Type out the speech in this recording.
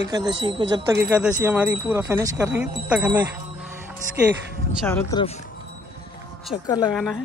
एकादशी को जब तक एकादशी हमारी पूरा फिनिश कर रही है तब तक हमें इसके चारों तरफ चक्कर लगाना है।